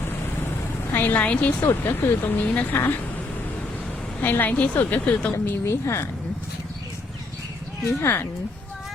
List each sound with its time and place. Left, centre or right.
0.9 s a woman's voice: left
1.6 s speech: left
2.5 s a woman's voice: left
2.7 s speech: left
4.2 s a woman's voice: left
5.5 s speech: left
5.8 s speech: left
8.0 s speech: left